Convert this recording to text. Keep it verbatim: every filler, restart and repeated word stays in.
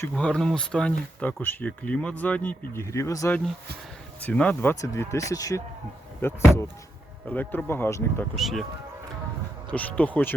В гарному стані. Також є клімат задній, підігріви задні. Ціна двадцять дві тисячі п'ятсот. Електробагажник також є. Тож, хто хоче.